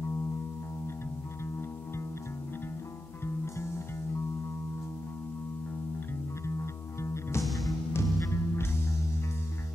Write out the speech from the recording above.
(no speech)